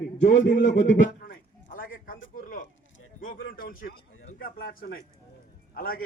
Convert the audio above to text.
జోల్దిన్లో కొద్ది ప్లాట్లు ఉన్నాయి. అలాగే కందుకూరులో గోకులం టౌన్షిప్ ఇంకా ప్లాట్స్ ఉన్నాయి. అలాగే.